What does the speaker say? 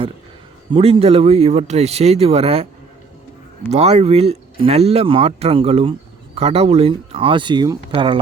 முடிந்தளவு இவற்றை செய்து வர வாழ்வில் நல்ல மாற்றங்களும் கடவுளின் ஆசியும் பெறலாம்.